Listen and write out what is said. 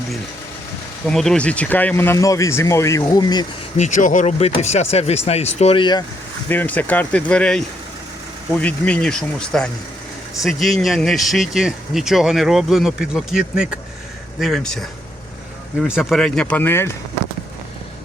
Тому, друзі, чекаємо на новій зимовій гумі. Нічого робити, вся сервісна історія. Дивимося карти дверей у відміннішому стані. Сидіння не шиті, нічого не роблено, підлокітник. Дивимося. Дивимося передня панель.